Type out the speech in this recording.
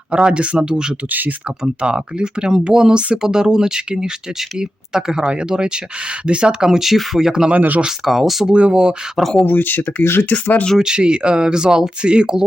Радісна дуже тут шістка пентаклів, прям бонуси, подаруночки, ніштячки. Так і грає, до речі. Десятка мечів, як на мене, жорстка, особливо враховуючи такий життєстверджуючий візуал цієї колоди.